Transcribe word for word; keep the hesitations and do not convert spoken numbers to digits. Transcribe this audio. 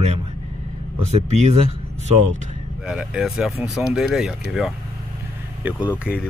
Você pisa, solta. Galera, essa é a função dele aí, ó. Quer ver, ó? Eu coloquei ele.